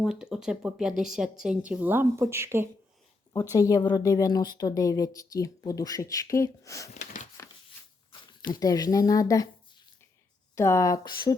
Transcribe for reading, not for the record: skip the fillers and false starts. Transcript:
От, оце по 50 центів лампочки. Оце євро 99 ті подушечки. Теж не треба. Так, що